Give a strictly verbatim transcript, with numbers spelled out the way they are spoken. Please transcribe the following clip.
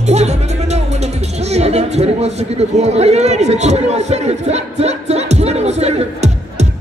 I got twenty-one seconds before I Are you ready? Say twenty-one seconds, tap, tap, tap, twenty-one seconds.